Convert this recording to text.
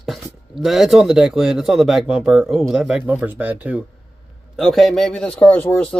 It's on the deck lid. It's on the back bumper. Oh, that back bumper's bad too. Okay, maybe this car is worse than